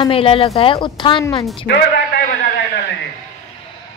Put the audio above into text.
मेला लगा है उत्थान मंच में। जोरदार ताली बजा।